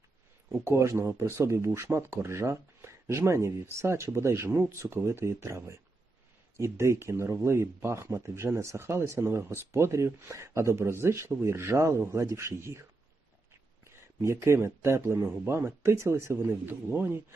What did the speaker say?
У кожного при собі був шмат коржа, жменя вівса чи бодай жмут соковитої трави. І дикі, норовливі бахмати вже не сахалися нових господарів, а доброзичливо іржали, угледівши їх. М'якими теплими губами тицялися вони в долоні.